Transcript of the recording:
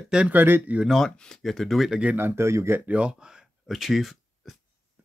10 credit, you're not. You have to do it again until you get your achieve.